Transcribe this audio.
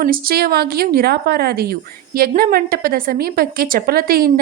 ನಿಶ್ಚಯವಾಗಿಯೂ ನಿರಪರಾಧಿಯು. ಯಜ್ಞಮಂಟಪದ ಸಮೀಪಕ್ಕೆ ಚಪಲತೆಯಿಂದ.